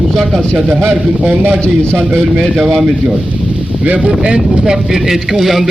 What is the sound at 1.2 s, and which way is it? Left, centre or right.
Speech, right.